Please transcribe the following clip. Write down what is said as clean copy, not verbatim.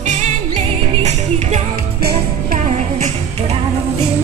And maybe he don't dress fine, but I don't.